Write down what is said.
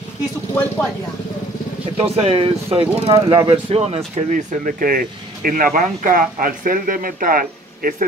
Y su cuerpo allá. Entonces, según las versiones que dicen de que en la banca, al ser de metal, ese